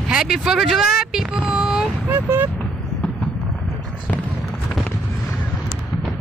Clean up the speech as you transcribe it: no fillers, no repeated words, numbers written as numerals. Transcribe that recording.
Happy 4th of July, people! Whoop, whoop.